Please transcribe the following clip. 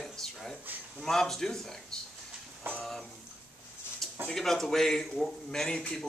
Right? The mobs do things. Think about the way many people